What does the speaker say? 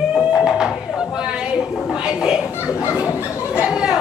ไปไปดิ